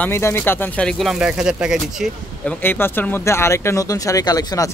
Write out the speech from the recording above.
দামি দামি কাতান শাড়িগুলো আমরা 1000 টাকায় দিচ্ছি। এবং এই পাঁচটার মধ্যে আরেকটা নতুন শাড়ির কালেকশন আছে।